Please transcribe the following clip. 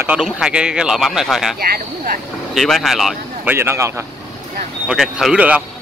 Có đúng hai cái loại mắm này thôi hả? Dạ đúng rồi. Chỉ bán hai loại, bởi vì nó ngon thôi. Dạ. Ok, thử được không?